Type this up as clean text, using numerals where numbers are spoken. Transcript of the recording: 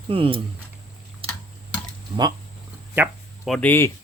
เหมาะจับปอดี